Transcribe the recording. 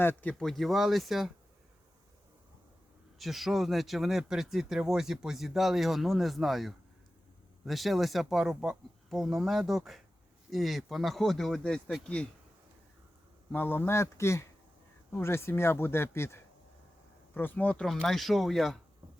Метки подівалися. Чи що, чи вони при цій тривозі поз'їдали його, ну не знаю. Лишилося пару повномедок і понаходив десь такі малометки. Ну, вже сім'я буде під просмотром. Найшов я.